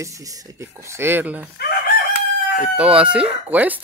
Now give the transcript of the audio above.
Hay que cocerlas. Y todo así cuesta.